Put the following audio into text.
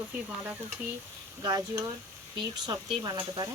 Copy, বাঁধাকপি, গাজর, bit সব দিয়েই বানাতে পারেন।